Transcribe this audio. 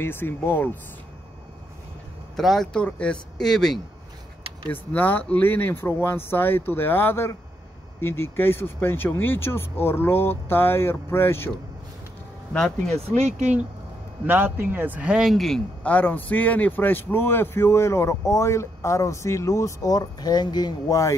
Missing bolts. Tractor is even. It's not leaning from one side to the other. Indicate suspension issues or low tire pressure. Nothing is leaking. Nothing is hanging. I don't see any fresh fluid, fuel or oil. I don't see loose or hanging wire.